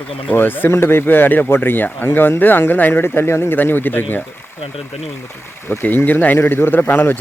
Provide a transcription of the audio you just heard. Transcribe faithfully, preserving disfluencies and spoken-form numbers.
ஓ, cement pipe அடியில் போட்டுருக்கீங்க. அங்கே வந்து அங்கேருந்து ஐநூறு அடி தள்ளி வந்து இங்கே தண்ணி ஊற்றிட்டு இருக்கீங்க. ரெண்டு ரெண்டு தண்ணி விழுந்துட்டு இருக்கு. ஓகே, இங்கேருந்து ஐநூறு அடி தூரத்தில் பேனல் வச்சு.